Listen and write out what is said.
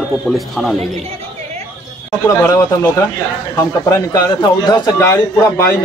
को पुलिस थाना ले गई। पूरा भरा हुआ था हम लोग का, हम कपड़ा निकाल रहे थे, उधर से गाड़ी पूरा बाई।